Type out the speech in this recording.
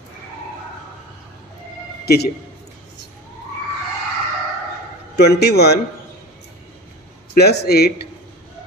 कीजिए। 21 plus 8।